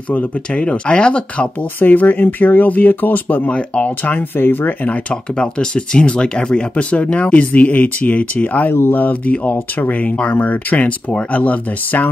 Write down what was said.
For the potatoes. I have a couple favorite Imperial vehicles, but my all-time favorite, and I talk about this it seems like every episode now, is the AT-AT. I love the all-terrain armored transport. I love the sound